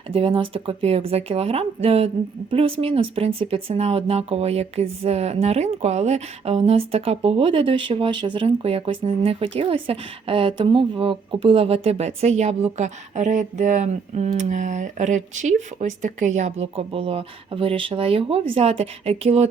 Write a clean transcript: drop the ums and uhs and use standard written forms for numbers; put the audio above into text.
90 копійок за кілограм. Плюс-мінус, в принципі, ціна однакова, як і на ринку, але у нас така погода дощова, що з ринку якось не хотілося, тому купила в АТБ. Це яблука Red Chief, ось таке яблуко було, вирішила його взяти. Кіло.